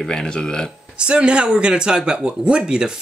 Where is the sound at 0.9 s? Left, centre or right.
Right.